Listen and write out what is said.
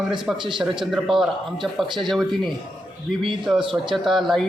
काँग्रेस पक्ष शरदचंद्र पवार आमच्या पक्षाच्या वतीने विविध स्वच्छता, लाईट.